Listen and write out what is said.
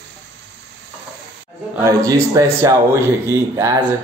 Olha, dia especial hoje aqui em casa.